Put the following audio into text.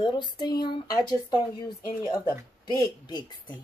Little stem. I just don't use any of the big, big stems.